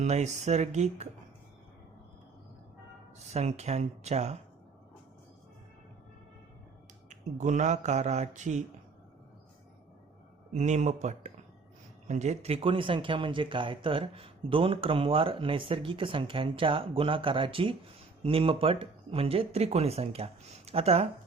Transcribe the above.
नैसर्गिक संख्यांच्या गुणाकाराची निमपट. म्हणजे त्रिकोणी संख्या म्हणजे काय, तर दोन क्रमवार नैसर्गिक संख्यांच्या गुणाकाराची निमपट म्हणजे त्रिकोणी संख्या. आता.